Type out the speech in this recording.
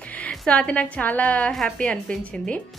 So అది నాకు చాలా హ్యాపీ అనిపించింది.